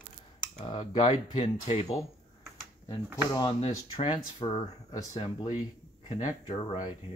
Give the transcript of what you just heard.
guide pin table and put on this transfer assembly connector right here.